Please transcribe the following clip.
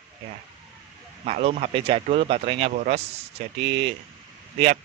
Ya. Maklum HP jadul, baterainya boros, jadi lihat.